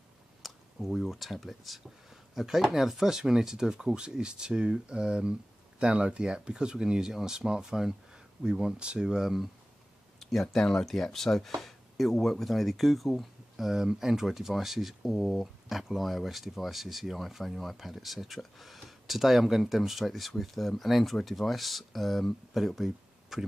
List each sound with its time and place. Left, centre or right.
0.4 s a sound: centre
1.1 s speech: centre
9.2 s speech: centre
10.2 s speech: centre